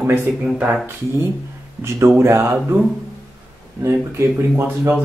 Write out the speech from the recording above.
Comecei a pintar aqui de dourado, né? Porque por enquanto a gente vai usar.